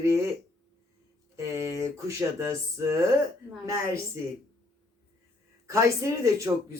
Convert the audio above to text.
Kuşadası, Mersin. Kayseri de çok güzel.